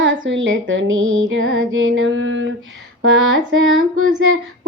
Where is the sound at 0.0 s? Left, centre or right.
Right.